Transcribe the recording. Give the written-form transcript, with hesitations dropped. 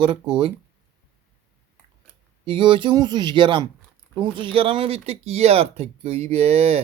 করে কই, ইগে হয়েছে 25 গ্রাম। তো 25 গ্রামের ভিতরে কি আর থাকতে হইবে?